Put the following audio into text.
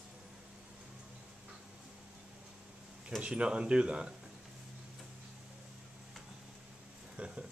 Can she not undo that?